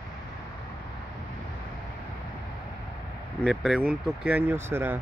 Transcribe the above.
Me pregunto qué año será.